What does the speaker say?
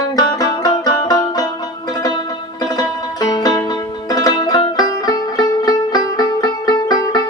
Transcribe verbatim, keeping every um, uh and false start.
(no speech)